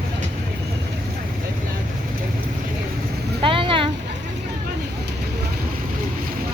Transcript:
Tara na.